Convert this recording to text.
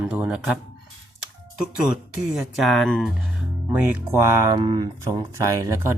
ดูนะครับ ทุกสูตรที่อาจารย์ มีความสงสัยและก็